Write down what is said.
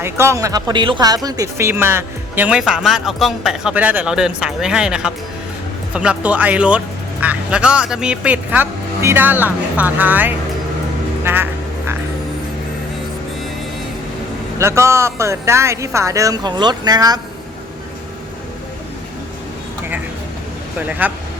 กล้องนะครับ พอดีลูกค้าเพิ่งติดฟิล์มมา ยังไม่สามารถเอากล้องแปะเข้าไปได้แต่เราเดินสายไว้ให้นะครับ สำหรับตัว iRoad อ่ะแล้วก็จะมีปิดครับที่ด้านหลังฝาท้าย นะฮะอ่ะ แล้วก็เปิดได้ที่ฝาเดิมของรถนะครับ นี่ฮะ เปิดเลยครับ